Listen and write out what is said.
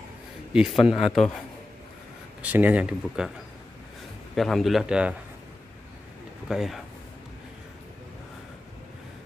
Event atau kesenian yang dibuka. Tapi alhamdulillah udah dibuka ya.